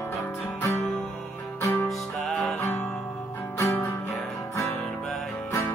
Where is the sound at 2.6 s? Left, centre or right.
Left.